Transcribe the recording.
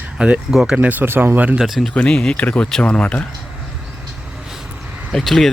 అదే గోకర్ణేశ్వర స్వామి వారిని దర్శించుకొని ఇక్కడికి వచ్చామన్నమాట. యాక్చువల్గా.